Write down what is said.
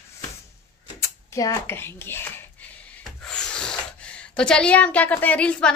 क्या कहेंगे। तो चलिए हम क्या करते हैं, रील्स बना।